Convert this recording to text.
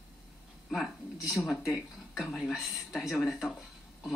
まあ自信を持って頑張ります。大丈夫だと。